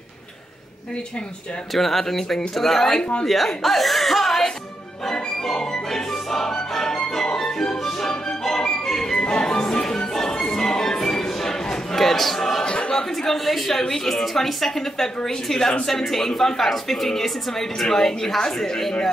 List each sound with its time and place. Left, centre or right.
1.7 s speech: centre
5.0 s music: centre
12.6 s a sound: left
12.9 s speech: centre